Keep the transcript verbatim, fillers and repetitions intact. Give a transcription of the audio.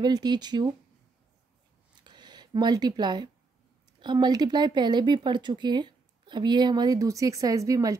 Will teach you multiply. हम multiply पहले भी पढ़ चुके हैं, अब ये हमारी दूसरी एक्सरसाइज भी।